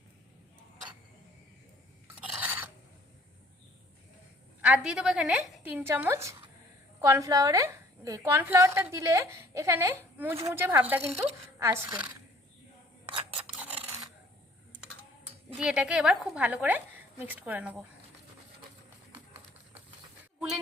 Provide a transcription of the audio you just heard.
আর দিয়ে দেবো এখানে 3 চামচ কর্নফ্লাওয়ারে। কর্নফ্লাওয়ারটা দিলে এখানে মুচমুচে ভাবটা কিন্তু আসবে। দিয়ে এটাকে এবার খুব ভালো করে মিক্সড করে নেব। গুলে।